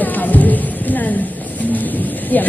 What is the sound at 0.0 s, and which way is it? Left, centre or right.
Music, left.